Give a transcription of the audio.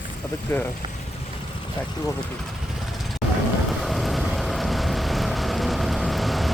ಅದಕ್ಕೆ ಫ್ಯಾಕ್ಟ್ರಿಗೆ ಹೋಗ್ಬೇಕು.